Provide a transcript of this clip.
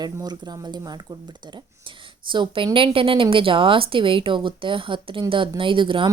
2-3 ಗ್ರಾಮಲ್ಲಿ ಮಾಡಿಕೊಟ್ಬಿಡ್ತಾರೆ. So ಪೆಂಡೆಂಟೇ ನಿಮಗೆ ಜಾಸ್ತಿ weight ಹೋಗುತ್ತೆ, 10ರಿಂದ 15 ಗ್ರಾಮ್.